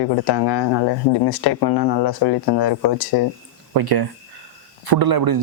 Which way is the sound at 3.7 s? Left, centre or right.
Right.